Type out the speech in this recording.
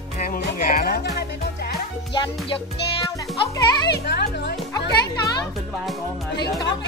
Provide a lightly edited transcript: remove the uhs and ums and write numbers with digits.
20 con gà đó. Cho hai mẹ con trả đó. Giành giật nhau nè. Ok. Đó rồi. Ok con. Con xin ba con rồi. Thì con.